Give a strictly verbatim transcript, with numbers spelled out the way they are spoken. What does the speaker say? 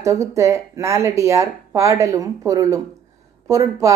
தொகுத்த நாலடியார் பாடலும் பொருளும். பொருட்பா.